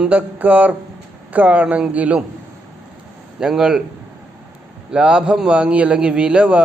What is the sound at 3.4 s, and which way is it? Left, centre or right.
Speech, centre.